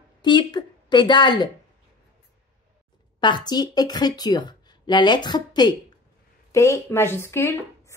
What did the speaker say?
Pipe, pédale. Partie écriture. La lettre P. P majuscule.